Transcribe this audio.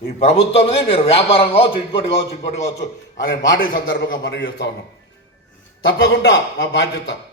ఈ ప్రభుత్వంది మీరు వ్యాపారం కావచ్చు, ఇంకోటి కావచ్చు, ఇంకోటి కావచ్చు అనే మాట ఈ సందర్భంగా మనం చేస్తా ఉన్నాం. తప్పకుండా మా బాధ్యత.